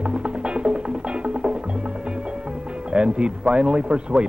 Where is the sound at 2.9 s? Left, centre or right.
Right.